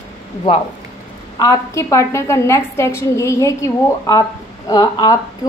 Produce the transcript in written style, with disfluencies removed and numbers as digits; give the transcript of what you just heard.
wow, आपके partner का next action यही है कि वो आपको